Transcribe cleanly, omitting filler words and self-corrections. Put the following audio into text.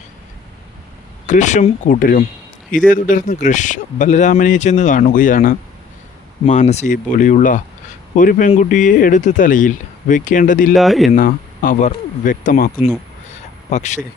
കൃഷും കൂട്ടരും. ഇതേ തുടർന്ന് കൃഷ് ബലരാമനെ ചെന്ന് കാണുകയാണ്. മാനസിയെ പോലെയുള്ള ഒരു പെൺകുട്ടിയെ എടുത്ത് തലയിൽ വെക്കേണ്ടതില്ല എന്ന് അവർ വ്യക്തമാക്കുന്നു. പക്ഷേ.